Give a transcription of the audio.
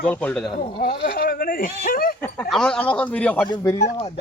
জল কলটা দেখা। আমার বেরিয়ে ফাটিয়ে বেরিয়ে।